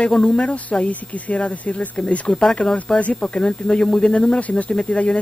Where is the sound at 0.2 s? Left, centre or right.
Left.